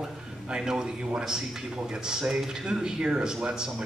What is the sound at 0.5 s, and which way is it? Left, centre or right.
A man's voice, centre.